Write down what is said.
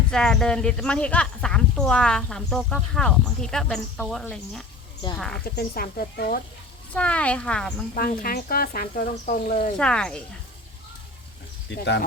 จะเดินดีบางทีก็สามตัวสามตัวก็เข้า บางทีก็เป็นโต๊ะอะไรเงี้ย จ้ะ ค่ะ อาจจะเป็นสามตัวโต๊ด ใช่ค่ะบางที บางครั้งก็สามตัวตรงๆเลย ใช่ ติดตาม